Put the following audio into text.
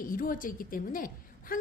이루어져 있기 때문에.